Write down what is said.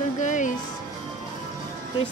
Guys.